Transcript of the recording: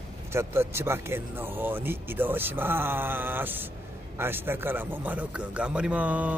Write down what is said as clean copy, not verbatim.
ちょっと千葉県の方に移動します。明日からもマロ君頑張ります。